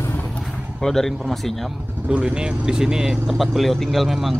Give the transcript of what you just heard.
Kalau dari informasinya, dulu ini di sini tempat beliau tinggal memang.